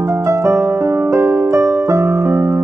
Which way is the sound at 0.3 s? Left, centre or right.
Right.